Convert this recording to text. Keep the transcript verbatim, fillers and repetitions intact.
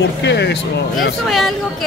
¿Por qué eso? Eso es algo que